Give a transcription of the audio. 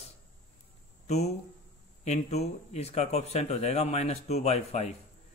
2 into इसका coefficient हो जाएगा -2/5।